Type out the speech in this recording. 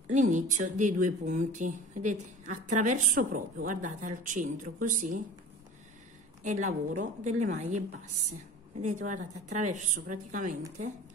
L'inizio dei due punti, vedete, attraverso proprio, guardate, al centro così, e lavoro delle maglie basse, vedete, guardate, attraverso praticamente.